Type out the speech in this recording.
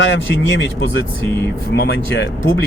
Się nie mieć pozycji w momencie publikacji.